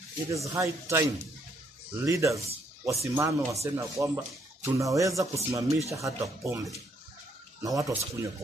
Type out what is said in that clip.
It is high time leaders wasimame waseme ya kwamba tunaweza kusimamisha hata pombe na watu wasikunywe pombe.